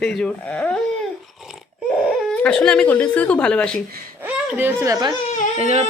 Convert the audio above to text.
এই জোর। আসলে আমি কোল্ড ড্রিঙ্কস খেতে খুব ভালোবাসি, এটাই হচ্ছে ব্যাপার। এই যে আমার।